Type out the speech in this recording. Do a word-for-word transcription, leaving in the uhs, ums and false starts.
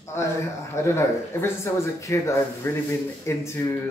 I, I don't know. Ever since I was a kid, I've really been into